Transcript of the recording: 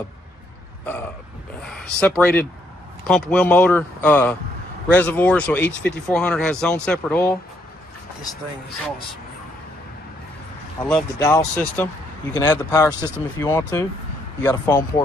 Separated pump wheel motor reservoir, so each 5400 has its own separate oil. This thing is awesome. I love the dial system. You can add the power system if you want to. You got a foam port.